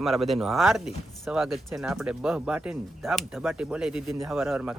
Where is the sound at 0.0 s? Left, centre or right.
Centre.